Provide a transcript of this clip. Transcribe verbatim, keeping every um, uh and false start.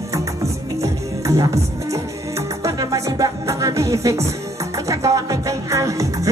Yeah. But nobody back, I'm me fix. I check out my thing.